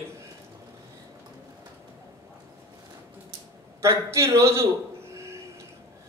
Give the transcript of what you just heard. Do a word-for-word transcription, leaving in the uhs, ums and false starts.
ప్రతిరోజు.